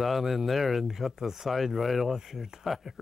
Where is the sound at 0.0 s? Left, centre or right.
Centre.